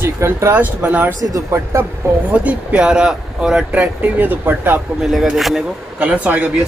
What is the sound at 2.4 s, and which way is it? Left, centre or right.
Speech, centre.